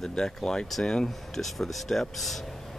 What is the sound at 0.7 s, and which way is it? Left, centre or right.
Speech, centre.